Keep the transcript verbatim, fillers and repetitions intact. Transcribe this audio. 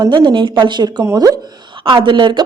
வந்து அந்த nail polish இருக்கும்போது அதில் இருக்க.